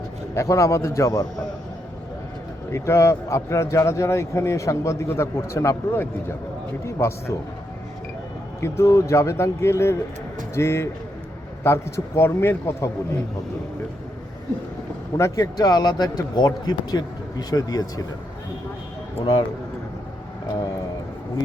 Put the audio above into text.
এখন আমাদের যাবার পালা। এটা আপনারা যারা যারা এখানে সাংবাদিকতা করছেন আপনারাও একদিন যাবেন, এটি বাস্তব। কিন্তু জাভেদ আঙ্কেলের যে তার কিছু কর্মের কথা বলি ভদ্রলোকের, ওনাকে একটা আলাদা একটা গড গিফটেড বিষয় দিয়েছিলেন ওনার। উনি।